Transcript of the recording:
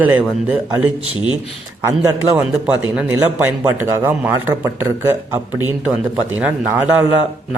வந்து அழிச்சு அந்த இடத்துல வந்து பார்த்திங்கன்னா நில பயன்பாட்டுக்காக மாற்றப்பட்டிருக்கு அப்படின்ட்டு வந்து பார்த்திங்கன்னா.